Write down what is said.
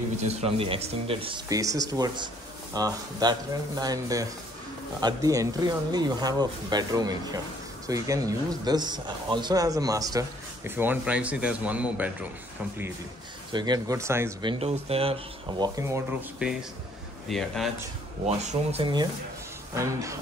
Which is from the extended spaces towards that end, and at the entry only you have a bedroom in here. So you can use this also as a master. If you want privacy, there's one more bedroom completely. So you get good size windows there, a walk-in wardrobe space, the attached washrooms in here, and